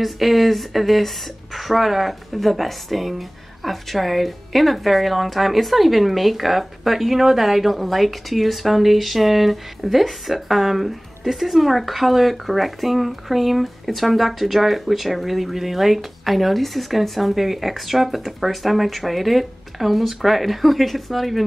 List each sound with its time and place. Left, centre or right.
0.0 s speech: centre